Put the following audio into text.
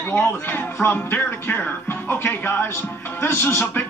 Wald from Dare to Care. Okay, guys, this is a big